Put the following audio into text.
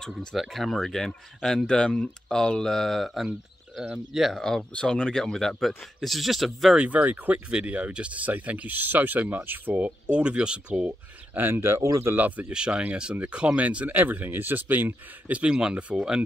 Talking to that camera again, and so I'm going to get on with that. But this is just a very, very quick video just to say thank you so, so much for all of your support and all of the love that you're showing us and the comments and everything. It's been wonderful. And